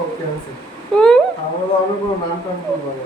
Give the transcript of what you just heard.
Cancel. খাওয়া দাওয়ার কোনো নাম টাম করবো না।